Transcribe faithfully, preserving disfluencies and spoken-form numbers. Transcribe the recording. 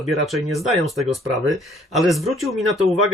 Raczej nie zdają z tego sprawy, ale zwrócił mi na to uwagę.